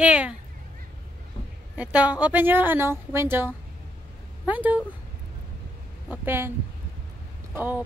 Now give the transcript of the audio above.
Here. Ito, open your window. Window. Open.